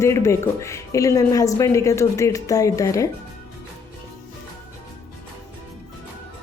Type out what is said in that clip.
ಇಡಬೇಕು. ಇಲ್ಲಿ ನನ್ನ ಹಸ್ಬೆಂಡಿಗೆ ತುರಿದಿಡ್ತಾ ಇದ್ದಾರೆ.